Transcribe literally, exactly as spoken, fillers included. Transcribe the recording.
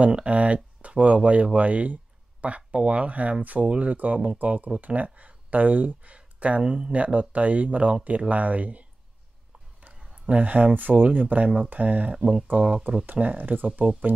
មិនអាចធ្វើអ្វីអ្វីប៉ះពាល់ harmful ឬក៏បង្កគ្រោះថ្នាក់ទៅកាន់អ្នកដទៃម្ដងទៀតឡើយណា។ Harmful យើងប្រែមកថាបង្កគ្រោះថ្នាក់ឬក៏ពោពេញ។